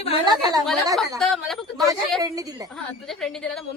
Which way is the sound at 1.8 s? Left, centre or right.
Centre.